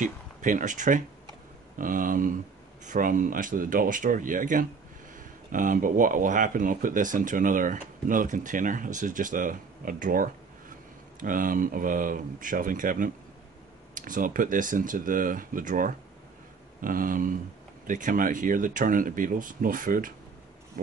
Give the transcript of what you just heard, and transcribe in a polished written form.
Cheap painter's tray from actually the dollar store yet again. But what will happen, I'll put this into another container. This is just a drawer of a shelving cabinet. So I'll put this into the drawer. They come out here, they turn into beetles, no food.